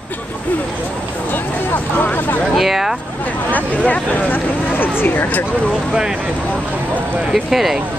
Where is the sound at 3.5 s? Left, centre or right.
Left.